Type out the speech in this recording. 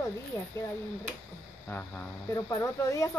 Día queda bien rico. Ajá. Pero para otro día.